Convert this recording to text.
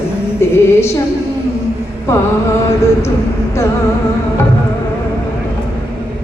సందేశం పాడుతుంటా.